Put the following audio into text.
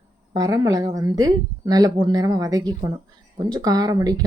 வரமிளகா வந்து நல்லா பொன்னிறமாக வதக்கிக்கணும். கொஞ்சம் காரம் அடிக்கும்.